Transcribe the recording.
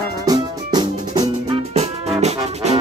(no speech)